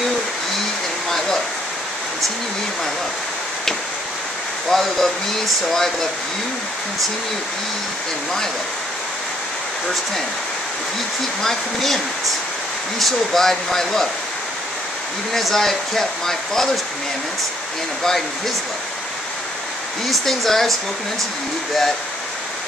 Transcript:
Ye in my love. Continue ye in my love. Father loved me, so I have loved you. Continue ye in my love. Verse 10. If ye keep my commandments, ye shall abide in my love, even as I have kept my Father's commandments and abide in his love. These things I have spoken unto you, that